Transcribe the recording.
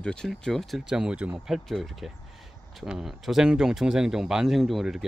7주, 7.5주, 뭐 8주 이렇게 조생종, 중생종, 만생종으로 이렇게.